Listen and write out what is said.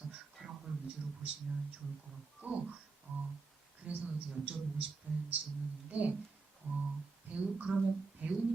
그런 걸 위주로 보시면 좋을 것 같고, 그래서 이제 여쭤보고 싶은 질문인데, 그러면 배우님.